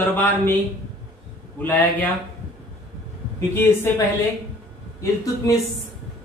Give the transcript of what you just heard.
दरबार में बुलाया गया, क्योंकि इससे पहले इल्तुतमिश।